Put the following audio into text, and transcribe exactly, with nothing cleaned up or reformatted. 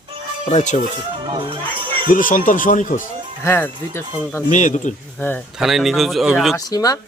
প্রায় ছয় বছর। দুটো সন্তান সহ নিখোঁজ? হ্যাঁ, দুইটা সন্তান। মেয়ে দুটোই? হ্যাঁ। থানায় নিখোঁজ অভিযোগ। আসিমা।